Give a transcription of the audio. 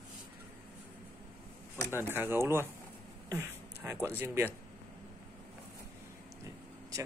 Phân tần khá gấu luôn. Hai cuộn riêng biệt.